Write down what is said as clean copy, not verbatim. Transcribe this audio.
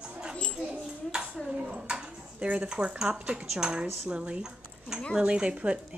There are the four Coptic jars, Lily. Lily, they put